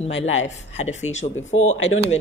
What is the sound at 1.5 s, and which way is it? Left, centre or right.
Speech, left.